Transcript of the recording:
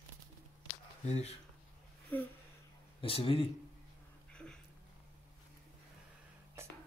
Vidiš? Jel se vidi?